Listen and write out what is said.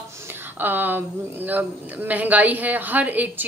महंगाई है, हर एक चीज़।